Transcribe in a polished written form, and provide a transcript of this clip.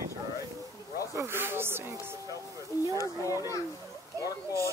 Stinks.